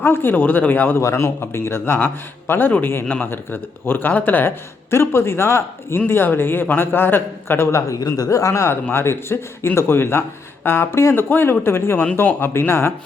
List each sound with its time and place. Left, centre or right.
0.0 s speech: left
1.0 s speech: left
7.9 s speech: left
8.6 s speech: left